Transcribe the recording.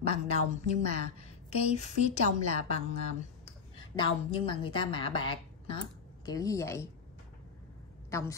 Bằng đồng nhưng mà cái phía trong là bằng đồng nhưng mà người ta mạ bạc đó, kiểu như vậy. Đồng.